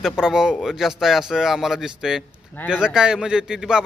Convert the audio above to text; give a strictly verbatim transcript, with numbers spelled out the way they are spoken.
प्रभाव जास्त आहे असं आम्हाला दिसतंय. त्याचं काय म्हणजे ती बाबा.